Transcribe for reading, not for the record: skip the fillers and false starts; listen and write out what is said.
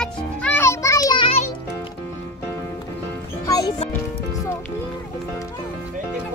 Hi, bye! Hi. So here is the